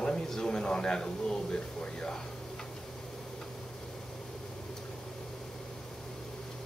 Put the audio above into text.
Let me zoom in on that a little bit for you.